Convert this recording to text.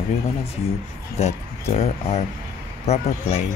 Every one of you that there are proper place.